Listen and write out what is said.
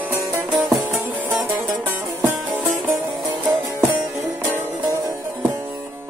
(no speech)